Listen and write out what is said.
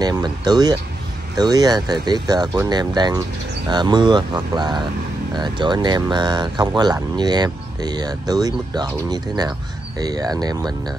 Em mình tưới thời tiết của anh em đang mưa hoặc là chỗ anh em không có lạnh như em thì tưới mức độ như thế nào thì anh em mình.